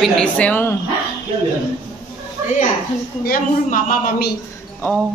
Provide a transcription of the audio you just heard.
পিন্ধিছে। এয়া মোৰ মামা মামী। অঁ।